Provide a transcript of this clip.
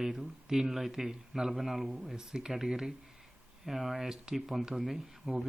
5. దీనిలో అయితే 44 SC category, ST 19, OBC.